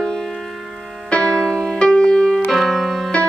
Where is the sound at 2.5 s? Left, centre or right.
Centre.